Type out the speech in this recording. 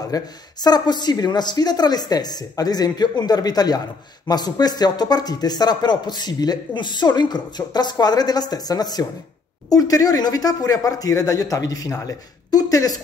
Sarà possibile una sfida tra le stesse, ad esempio un derby italiano, ma su queste 8 partite sarà però possibile un solo incrocio tra squadre della stessa nazione. Ulteriori novità pure a partire dagli ottavi di finale. Tutte le